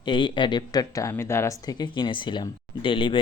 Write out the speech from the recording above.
এই অ্যাডাপ্টারটা আমি দারাজ থেকে কিনেছিলাম। ডেলিভারি।